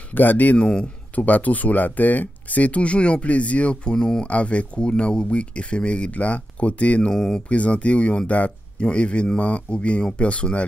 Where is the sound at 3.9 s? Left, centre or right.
Centre.